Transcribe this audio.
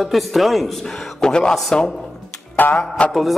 Tanto estranhos com relação à atualização.